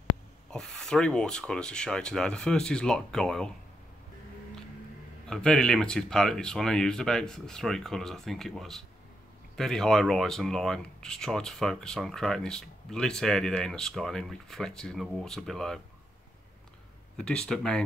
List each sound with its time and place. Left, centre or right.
0.5 s speech: centre
5.3 s speech: centre
17.2 s speech: centre